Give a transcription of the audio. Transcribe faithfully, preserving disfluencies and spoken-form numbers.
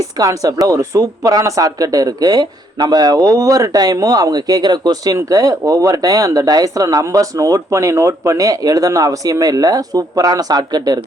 கான்செப்டில் ஒரு சூப்பரான ஷார்ட்கட் இருக்குது. நம்ம ஒவ்வொரு டைமும் அவங்க கேட்குற கொஸ்டினுக்கு ஒவ்வொரு டைம் அந்த டைஸில் நம்பர்ஸ் நோட் பண்ணி நோட் பண்ணி எழுதணும் அவசியமே இல்லை. சூப்பரான ஷார்ட்கட் இருக்குது.